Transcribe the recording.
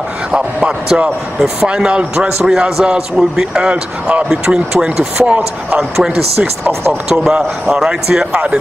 But the final dress rehearsals will be held between 24th and 26th of October right here at the